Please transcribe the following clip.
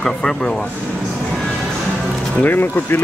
Кафе было. Ну и мы купили.